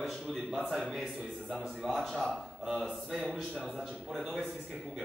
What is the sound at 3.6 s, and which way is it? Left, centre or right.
Speech, centre.